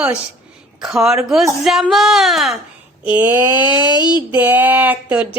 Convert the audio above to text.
খরগোশ জামা, এই দেখ তোর।